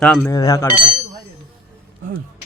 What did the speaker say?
थांब, मी ह्या काढतो.